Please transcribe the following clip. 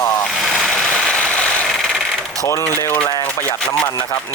ทนเร็วแรงประหยัดน้ำมันนะครับ